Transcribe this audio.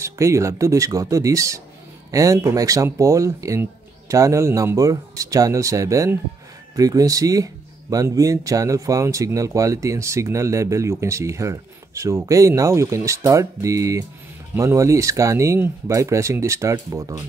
Okay, you'll have to do is go to this, and for my example, in channel number, channel 7, frequency, bandwidth, channel found, signal quality, and signal level, you can see here. So okay, now you can start the manually scanning by pressing the start button.